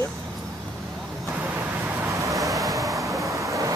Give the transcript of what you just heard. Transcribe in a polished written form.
(no speech)